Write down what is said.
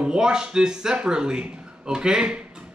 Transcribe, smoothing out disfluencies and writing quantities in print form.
Wash this separately, okay?